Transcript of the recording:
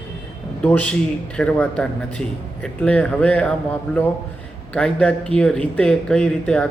દોષી ઠેરવાતા નથી. એટલે હવે આ મામલો કાયદાકીય રીતે કઈ રીતે.